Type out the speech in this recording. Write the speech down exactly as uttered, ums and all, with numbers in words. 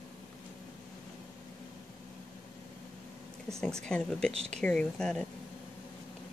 This thing's kind of a bitch to carry without it.